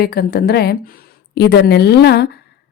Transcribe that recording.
ಬೇಕಂತಂದರೆ ಇದನ್ನೆಲ್ಲ.